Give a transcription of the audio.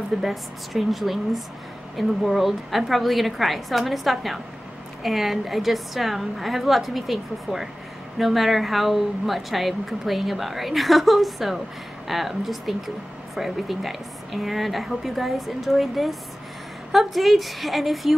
The best strangelings in the world. I'm probably gonna cry, so I'm gonna stop now. And I just, I have a lot to be thankful for, no matter how much I'm complaining about right now. So, just thank you for everything, guys. And I hope you guys enjoyed this update. And if you